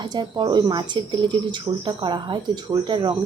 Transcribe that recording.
ভাজার পর ওই মাছের তেলে যদি ঝোলটা করা হয় তো ঝোলটার রং।